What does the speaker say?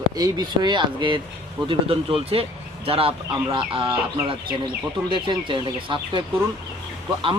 এই বিষয়ে আজকের প্রতিবেদন চলছে। যারা আপনারা চ্যানেল প্রথম দেখছেন, চ্যানেলটাকে সাবস্ক্রাইব করুন। তো।